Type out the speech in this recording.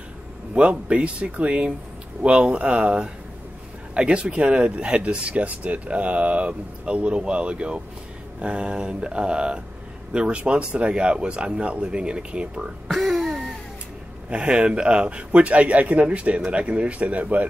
Well, basically, I guess we kind of had discussed it a little while ago, and the response that I got was, "I'm not living in a camper." And which I can understand that. I can understand that, but